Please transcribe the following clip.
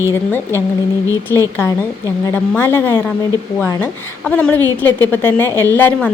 ഇരുന്ന് ഞങ്ങളിനി വീട്ടിലേക്കാണ്, ഞങ്ങളുടെ മല കയറാൻ വേണ്ടി പോവാണ്. അപ്പോൾ നമ്മൾ വീട്ടിലെത്തിയപ്പോൾ തന്നെ എല്ലാവരും.